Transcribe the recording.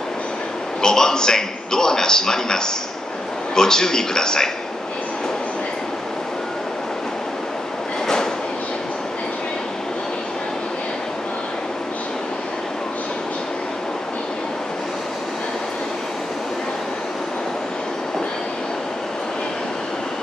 5番線ドアが閉まります。ご注意ください。